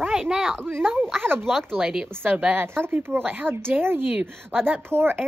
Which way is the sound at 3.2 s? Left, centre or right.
Right.